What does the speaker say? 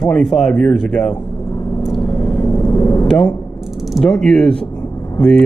25 years ago. Don't use the